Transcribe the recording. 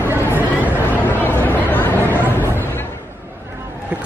Pick